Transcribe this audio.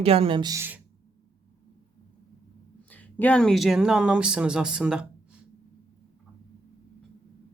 Gelmemiş. Gelmeyeceğini de anlamışsınız aslında.